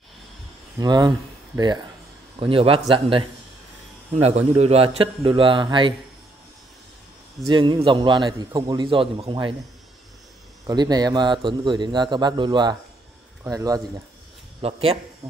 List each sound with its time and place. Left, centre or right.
0.7 s a man's voice: centre
7.4 s a man's voice: centre
10.7 s a man's voice: centre
14.6 s a man's voice: right